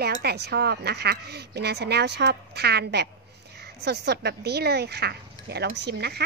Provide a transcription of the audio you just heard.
แล้วแต่ชอบนะคะมีนาชาแนลชอบทานแบบ สดๆแบบนี้เลยค่ะ เดี๋ยวลองชิมนะคะ